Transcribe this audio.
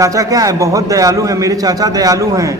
चाचा क्या है? बहुत दयालु है, मेरे चाचा दयालु हैं।